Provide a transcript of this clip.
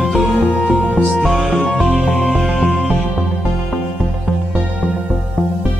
Idą puste dni.